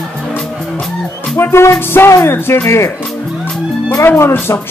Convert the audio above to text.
We're doing science in here. But I wanted some.